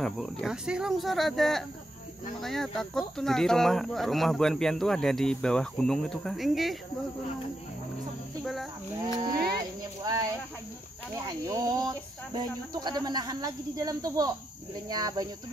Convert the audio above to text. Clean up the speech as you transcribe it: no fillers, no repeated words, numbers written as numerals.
Bu? Masih longsor ada. Makanya takut tuh. Jadi rumah buhan pian tuh ada di bawah gunung itu kah? Inggih, bawah gunung. Sebelah. Ini Bu ai. Ini hanyut. Banyu tuh kada menahan lagi di dalam tuh, Bu. Bilanya banyu tuh.